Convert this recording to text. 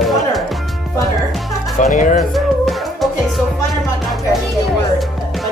Funner. Funner. Funnier? Okay, so funner might not be a word.